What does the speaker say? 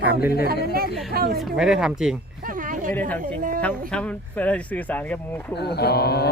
ถามเล่น ทำเล่นๆแต่เข้าไปดู ๆ ไม่ได้ทำจริง ไม่ได้ทำจริงทำเพื่อสื่อสารกับหมู่ครู อ๋อ